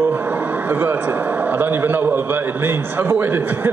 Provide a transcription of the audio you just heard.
Averted. I don't even know what averted means. Avoided.